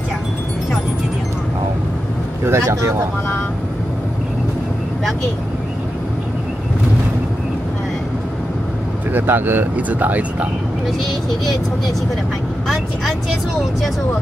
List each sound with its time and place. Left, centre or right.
2.4 s speech: right
9.1 s speech: right